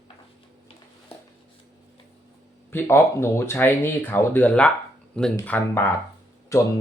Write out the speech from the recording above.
พี่ออฟหนูใช้หนี้เขาเดือนละ 1,000 บาทจน